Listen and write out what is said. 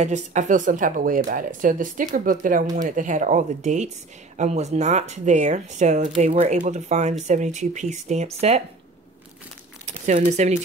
I feel some type of way about it. So the sticker book that I wanted that had all the dates was not there. So they were able to find the 72-piece stamp set. So in the 72